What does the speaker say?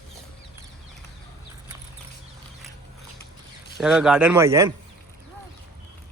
ત્યાં ગાર્ડનમાં આવી જાય ને.